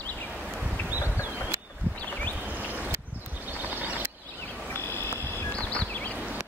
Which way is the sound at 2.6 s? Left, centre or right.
Right.